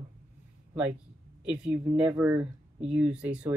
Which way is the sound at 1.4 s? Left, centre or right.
Centre.